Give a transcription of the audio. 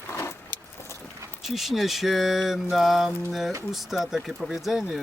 Ciśnie się na usta takie powiedzenie,